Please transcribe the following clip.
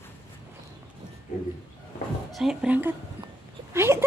Saya berangkat. Ayo.